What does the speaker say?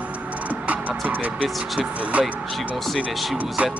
I took that bitch to Chick-fil-A. She gon' say that she was at